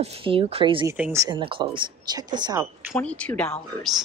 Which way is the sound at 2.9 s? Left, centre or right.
Centre.